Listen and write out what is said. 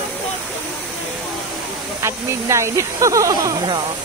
At midnight.